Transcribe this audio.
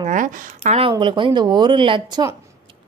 ஆனால் உங்களுக்கு வந்து இந்த 1 லட்சம்.